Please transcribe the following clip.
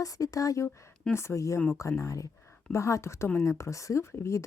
Вас вітаю на своєму каналі. Багато хто мене просив відео.